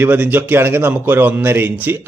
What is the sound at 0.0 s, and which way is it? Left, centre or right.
A man's voice, right.